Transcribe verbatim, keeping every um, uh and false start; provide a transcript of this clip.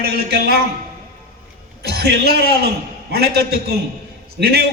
நாடுகளுக்கெல்லாம் எல்லாராலும் வணக்கத்துக்கும் நினைவு.